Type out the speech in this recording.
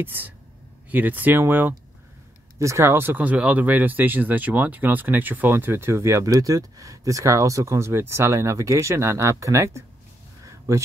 Heated steering wheel. This car also comes with all the radio stations that you want. You can also connect your phone to it too via Bluetooth. This car also comes with satellite navigation and App Connect, which